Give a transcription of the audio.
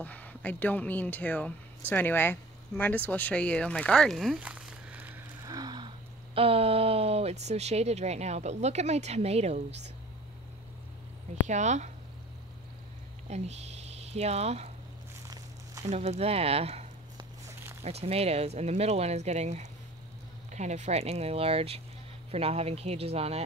I don't mean to. So anyway, might as well show you my garden. Oh, it's so shaded right now, but look at my tomatoes. Right here, and here, and over there are tomatoes, and the middle one is getting kind of frighteningly large for not having cages on it.